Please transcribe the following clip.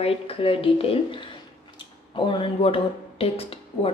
White color detail on whatever text,